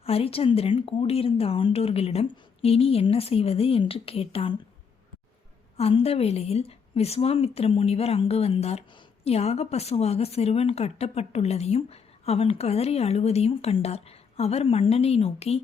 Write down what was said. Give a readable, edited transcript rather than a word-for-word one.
அரிச்சந்திரன் கூடியிருந்த ஆன்றோர்களிடம் இனி என்ன செய்வது என்று கேட்டான். அந்த வேளையில் விசுவாமித்திர முனிவர் அங்கு வந்தார். யாக பசுவாக சிறுவன் கட்டப்பட்டுள்ளதையும் அவன் கதறி அழுவதையும் கண்டார். அவர் மன்னனை நோக்கி.